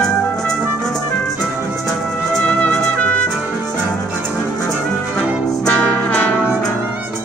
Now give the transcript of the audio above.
(no speech)